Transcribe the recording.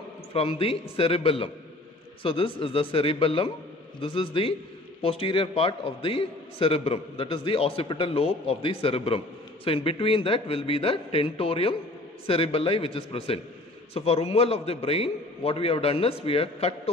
From the cerebellum. So this is the cerebellum. This is the posterior part of the cerebrum, that is the occipital lobe of the cerebrum. So in between that will be the tentorium cerebelli which is present. So for removal of the brain, what we have done is we have cut